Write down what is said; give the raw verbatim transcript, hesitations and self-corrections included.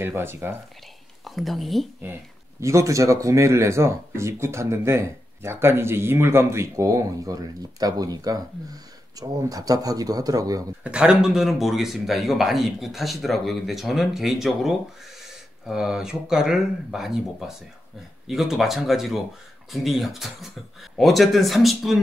벨바지가. 그래, 엉덩이. 예. 이것도 제가 구매를 해서 입고 탔는데 약간 이제 이물감도 있고 이거를 입다 보니까 음. 좀 답답하기도 하더라고요. 다른 분들은 모르겠습니다. 이거 많이 입고 타시더라고요. 근데 저는 개인적으로 어, 효과를 많이 못 봤어요. 예. 이것도 마찬가지로 궁딩이 아프더라고요. 어쨌든 삼십 분.